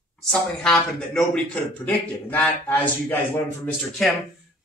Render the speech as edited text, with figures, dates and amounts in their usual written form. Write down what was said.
Something happened that nobody could have predicted. And that, as you guys learned from Mr. Kim,